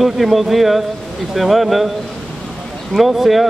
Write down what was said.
Últimos días y semanas no se ha